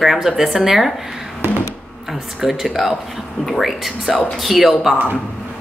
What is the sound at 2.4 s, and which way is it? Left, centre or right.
Speech, centre.